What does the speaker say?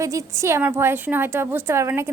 দিচ্ছি, আমার ভয়েস শুনে হয়তো বুঝতে পারবেন না।